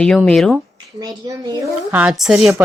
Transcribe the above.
మరియు మీరు ఆశ్చర్యపడు.